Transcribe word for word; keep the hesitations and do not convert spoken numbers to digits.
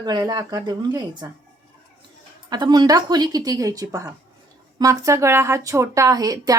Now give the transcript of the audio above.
गळ्याला आकार देऊन घ्यायचा. आता मुंडा खोली किती घ्यायची पहा. मागचा गळा हा छोटा आहे त्या.